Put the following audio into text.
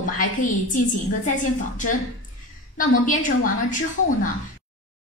我们还可以进行一个在线仿真。那我们编程完了之后呢？